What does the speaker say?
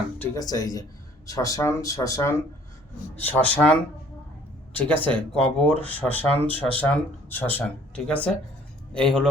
ঠিক আছে? এই যে শ্মশান, শ্মশান, শ্মশান, ঠিক আছে? কবর, শ্মশান, শ্মশান, শ্মশান, ঠিক আছে? এই হলো।